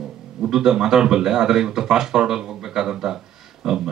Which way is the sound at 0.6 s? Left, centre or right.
Right.